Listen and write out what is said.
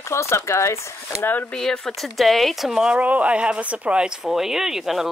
Close up, guys. And that would be it for today. Tomorrow I have a surprise for you. You're gonna